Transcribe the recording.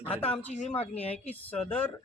आता आमची ही मागणी आहे की सदर.